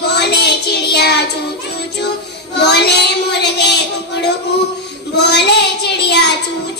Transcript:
बोले चिड़िया चू चू चू, बोले मुर्गे कुकड़ू, बोले चिड़िया चू।